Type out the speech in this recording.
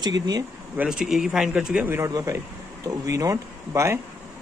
कितनी है, वेलोसिटी ए की फाइंड कर चुके हैं v0/5, तो v0 bye.